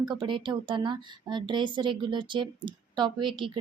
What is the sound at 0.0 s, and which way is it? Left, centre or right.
A woman's voice, centre.